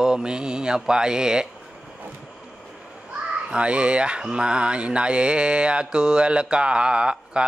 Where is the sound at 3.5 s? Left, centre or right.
Right.